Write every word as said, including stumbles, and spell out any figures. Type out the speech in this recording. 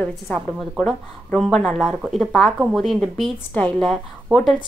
வச்சு சாப்பிடும்போது கூட ரொம்ப நல்லாயிருக்கும். இதை பார்க்கும்போது இந்த பீச் ஸ்டைலில் ஹோட்டல்.